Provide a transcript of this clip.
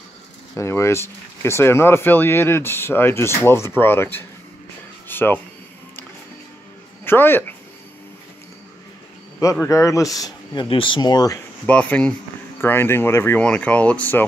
Anyways, like I say, I'm not affiliated. I just love the product. So, try it. But regardless, I'm gonna do some more buffing, grinding, whatever you want to call it. So.